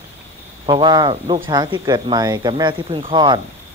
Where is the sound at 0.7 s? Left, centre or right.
Centre.